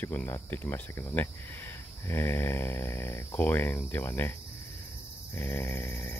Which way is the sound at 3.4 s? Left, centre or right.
Left.